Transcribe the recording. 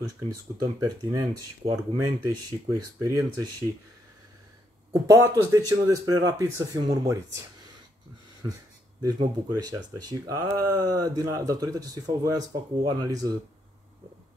Atunci când discutăm pertinent și cu argumente și cu experiență și cu patos, de ce nu, despre Rapid, să fim urmăriți. Deci mă bucură și asta. Și datorită acestui fapt voiam să fac o analiză.